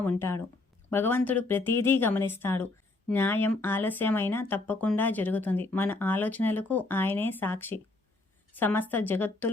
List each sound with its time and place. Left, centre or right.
0.2 s speech: centre